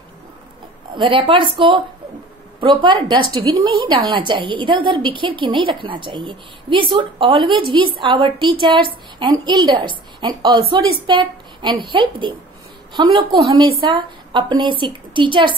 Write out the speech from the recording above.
Rappers को proper dustbin में ही डालना चाहिए, इधर उधर बिखेर के नहीं रखना चाहिए। We should always wish our teachers and elders and also respect and help them. हम लोग को हमेशा अपने टीचर्स।